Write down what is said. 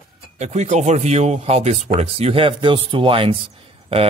A quick overview how this works. You have those two lines.